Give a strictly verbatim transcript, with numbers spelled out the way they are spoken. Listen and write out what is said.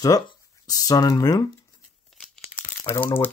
Up, Sun and Moon. I don't know what